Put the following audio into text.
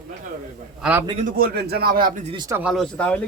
আর আপনি কিন্তু বলবেন যে না ভাই, আপনি জিনিসটা ভালো হচ্ছে, তাহলে।